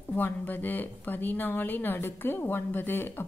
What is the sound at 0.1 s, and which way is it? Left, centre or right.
A woman's voice, left.